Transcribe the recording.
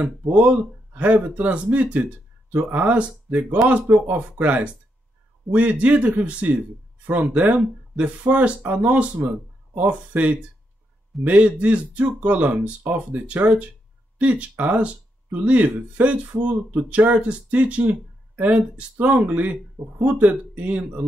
And Paul have transmitted to us the gospel of Christ. We did receive from them the first announcement of faith. May these two columns of the church teach us to live faithful to church's teaching and strongly rooted in